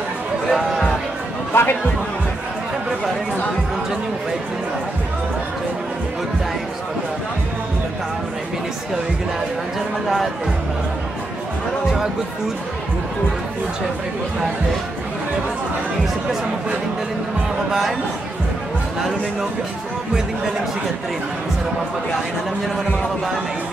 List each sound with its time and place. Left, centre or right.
0.5 s speech: centre
1.5 s speech: left
10.0 s speech: centre
17.6 s speech: centre